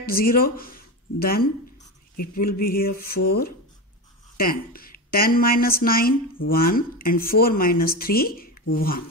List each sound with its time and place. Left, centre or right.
0.0 s a woman's voice: left